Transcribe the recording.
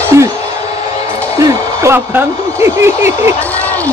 Kelabang.